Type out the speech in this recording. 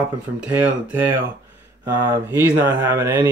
Hopping from tail to tail. He's not having any.